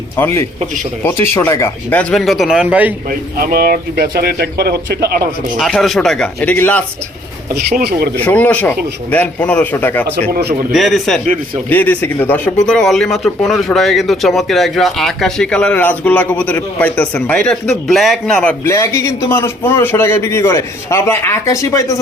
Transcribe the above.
Only 2500 টাকা। 2500 টাকা। বেচবেন কত নয়ন ভাই? ভাই, আমার বেচার রেট একবারে হচ্ছে এটা 1800 টাকা। 1800 টাকা। এটা কি লাস্ট? আচ্ছা, 1600 করে দিলাম। 1600? 1600। দেন 1500 টাকা আজকে। আচ্ছা, 1500 করে দিলাম। দিয়ে দিছেন? দিয়ে দিছি, okay। দিয়ে দিছি কিন্তু দর্শক বন্ধুরা, অনলি মাত্র 1500 টাকা কিন্তু চমৎকার একজোড়া আকাশি কালারের রাসগোল্লা কবুতর পাইতেছেন ভাই। এটা কিন্তু ব্ল্যাক না, আবার ব্ল্যাকই কিন্তু মানুষ 1500 টাকায় বিক্রি করে, আপনার আকাশি পাইতেছেন।